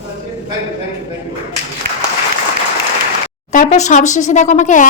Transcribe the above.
তারপর সবশেষে দেখো আমাকে।